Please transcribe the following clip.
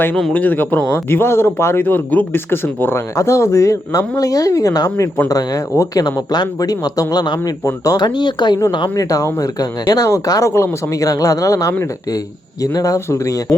பயங்கரமா முடிஞ்சதுக்கு அப்புறம் திவாகரும் பார்வதி ஒரு குரூப் டிஸ்கஷன் போடுறாங்க. அதாவது நம்மளை ஏன் இவங்க நாமினேட் பண்றாங்க? ஓகே, நம்ம பிளான் படி மத்தவங்களாம் நாமினேட் பண்ணிட்டோம், கனியக்கா இன்னும் நாமினேட் ஆகாம இருக்காங்க. ஏன்னா அவங்க காரக்குழம்பு சமைக்கிறாங்களா, அதனால நாமினேட். டேய் என்னடா சொல்றீங்க?